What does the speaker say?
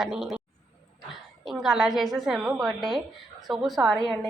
ఇంకా అలా చేసేసాము birthday. So sorry అండి.